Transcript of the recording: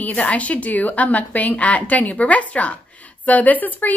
That I should do a mukbang at Dinuba restaurant. So this is for you.